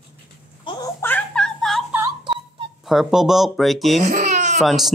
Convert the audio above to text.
Purple belt breaking front.